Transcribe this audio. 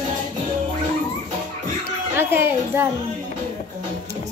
Okay, done.